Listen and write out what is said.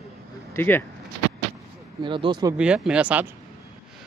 ठीक है। मेरा दोस्त लोग भी है मेरा साथ।